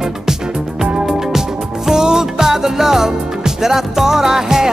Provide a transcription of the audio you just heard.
Fooled by the love that I thought I had.